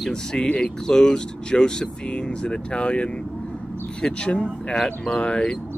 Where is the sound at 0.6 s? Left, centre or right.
Centre.